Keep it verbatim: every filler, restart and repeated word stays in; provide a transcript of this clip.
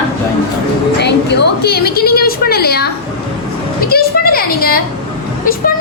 Thank you. Okay Mickey, நீங்கள் wish பண்ணலையா? Mickey, wish பண்ணலையா? நீங்கள் விஷ் பண்ண.